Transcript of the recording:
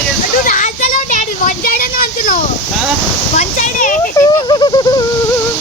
నువ్వు రాజలో daddy, one side అని అంటున్నావు. వన్ సైడే.